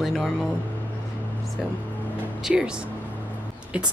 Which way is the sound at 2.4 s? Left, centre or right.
Centre.